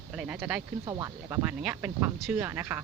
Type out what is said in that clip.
อะไรนะจะได้ขึ้นสวรรค์อะไรประมาณอย่างเงี้ยเป็นความเชื่อนะคะ